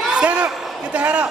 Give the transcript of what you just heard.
Stand up. Get the hat out.